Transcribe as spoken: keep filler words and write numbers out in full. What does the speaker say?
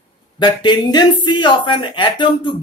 The tendency of an atom to